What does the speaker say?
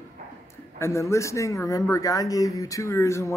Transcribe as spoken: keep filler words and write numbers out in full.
And then listening, remember God gave you two ears and one